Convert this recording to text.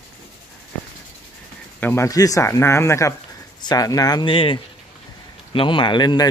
เรามาที่สระน้ำนะครับสระน้ำนี่ น้องหมาเล่นได้